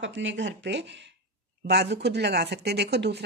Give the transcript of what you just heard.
अपने घर पे बाजू खुद लगा सकते हैं। देखो दूसरा।